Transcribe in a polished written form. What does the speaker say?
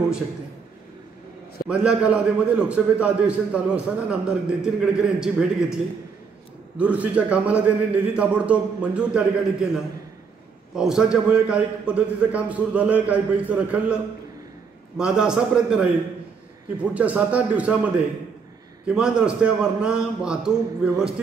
होऊ शकते. मधल्या कालावधीमध्ये लोकसभेचं अधिवेशन चालू असताना नामदार नितीन गडकरी यांची भेट घेतली. दुरुस्तीच्या कामाला त्यांनी निधी ताबडतोब मंजूर त्या ठिकाणी केला. पावसाच्यामुळे काही पद्धतीचं काम सुरू झालं, काही पैसे रखडलं. माझा असा प्रयत्न राहील की पुढच्या 7-8 दिवसामध्ये किमान रस्त्यावरनं वाहतूक व्यवस्थित.